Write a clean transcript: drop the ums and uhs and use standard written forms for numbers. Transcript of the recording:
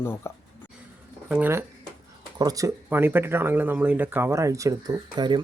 നോക്കാം. അങ്ങനെ കുറച്ച് പണിപ്പെട്ടിട്ടാണെങ്കിലും നമ്മളിതിന്റെ കവർ അഴിച്ചെടുത്തു. കാര്യം.